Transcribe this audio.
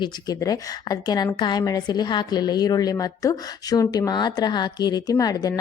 ಹಿಚುಕಿದರೆ. ಅದಕ್ಕೆ ನಾನು ಕಾಯಿ ಮೆಣಸಿಲ್ಲಿ ಹಾಕಲಿಲ್ಲ, ಈರುಳ್ಳಿ ಮತ್ತು ಶುಂಠಿ ಮಾತ್ರ ಹಾಕಿ ಈ ರೀತಿ ಮಾಡಿದೆ.